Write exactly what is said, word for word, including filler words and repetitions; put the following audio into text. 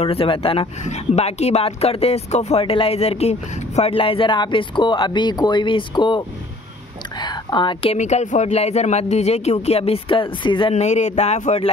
से बताना। बाकी बात करते हैं इसको फर्टिलाइज़र की। फर्टिलाइज़र आप इसको अभी कोई भी इसको केमिकल फर्टिलाइज़र मत दीजिए, क्योंकि अभी इसका सीज़न नहीं रहता है फर्टिलाइज़र।